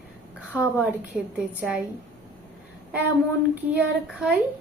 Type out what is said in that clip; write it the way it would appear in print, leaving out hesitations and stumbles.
খাবার খেতে চাই, এমন কি আর খাই?